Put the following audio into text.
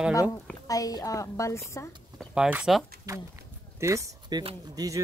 Ay, balsa. Balsa? Yeah. This? Did you